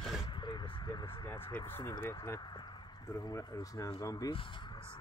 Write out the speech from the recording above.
برای مسجد خیر بسونی برای فلان درهم عروسنا انجام بی.